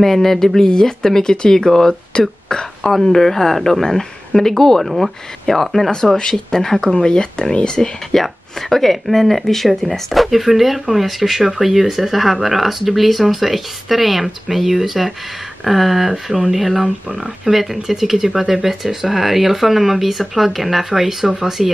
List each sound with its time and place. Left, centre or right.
0.0 s speech: centre
4.8 s speech: centre
6.1 s speech: centre
8.2 s speech: centre